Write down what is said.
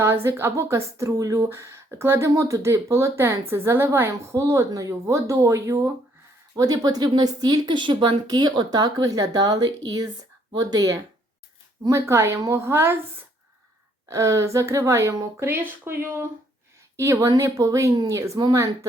Тазик або каструлю, кладемо туди полотенце, заливаємо холодною водою. Води потрібно стільки, щоб банки отак виглядали із води. Вмикаємо газ, закриваємо кришкою, і вони повинні з моменту